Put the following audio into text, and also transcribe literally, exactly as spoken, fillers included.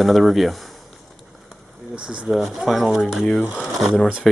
Another review. This is the final review of the North Face.